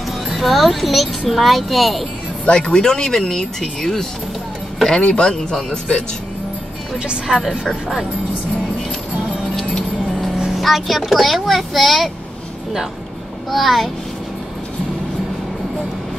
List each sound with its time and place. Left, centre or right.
0.3 s speech: centre
2.4 s speech: left
7.1 s speech: right
10.6 s speech: centre
13.5 s speech: centre